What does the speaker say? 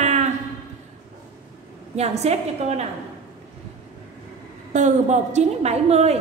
Nhận xét cho cô nào. Từ 1970.